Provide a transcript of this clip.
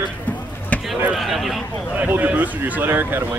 Hold your booster juice. Let Eric have a wing.